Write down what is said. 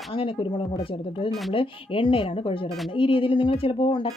അങ്ങനെ കുരുമുളകും കൂടെ ചേർത്തിട്ട് നമ്മൾ എണ്ണയിലാണ് കുഴച്ചെടുക്കുന്നത്. ഈ രീതിയിൽ നിങ്ങൾ ചിലപ്പോൾ ഉണ്ടാക്കി.